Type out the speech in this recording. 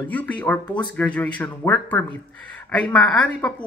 or Post-Graduation Work Permit ay maaari pa po.